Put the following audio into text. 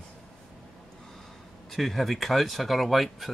Two heavy coats. I've got to wait for